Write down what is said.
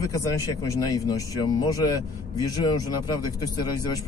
Wykazałem się jakąś naiwnością, może wierzyłem, że naprawdę ktoś chce realizować.